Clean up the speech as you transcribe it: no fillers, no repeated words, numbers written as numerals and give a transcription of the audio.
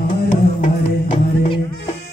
Hare Hare.